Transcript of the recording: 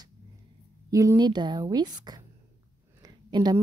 You'll need a whisk and a